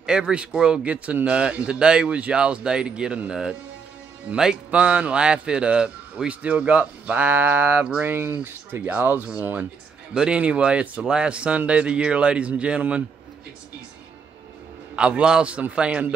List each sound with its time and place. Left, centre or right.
0.0 s speech: centre
8.1 s speech: right
10.1 s speech: centre
15.0 s speech: centre